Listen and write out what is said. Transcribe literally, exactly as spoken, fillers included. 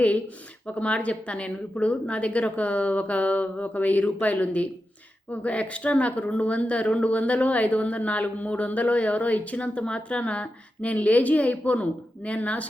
ఒక మాట చెప్తాను నేను. ఇప్పుడు నా దగ్గర ఒక ఒక ఒక వెయ్యి రూపాయలు ఉంది. ఒక ఎక్స్ట్రా నాకు రెండు వంద రెండు వందలు ఐదు వందలు నాలుగు మూడు వందలు ఎవరో ఇచ్చినంత మాత్రాన నేను లేజీ అయిపోను. నేను నా.